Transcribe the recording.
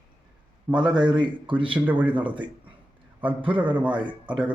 മല കയറി കുരിശിന്റെ വഴി നടത്തി. അത്ഭുതകരമായി അദ്ദേഹം.